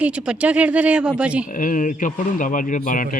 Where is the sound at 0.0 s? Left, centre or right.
Centre.